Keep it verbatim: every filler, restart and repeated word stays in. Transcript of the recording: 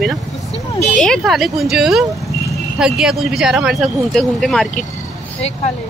ना एक खा ले कुंज, थक गया कुंज बेचारा हमारे साथ घूमते घूमते मार्केट। एक खा ले।